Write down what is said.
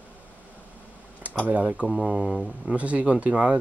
A ver cómo... No sé si continuará.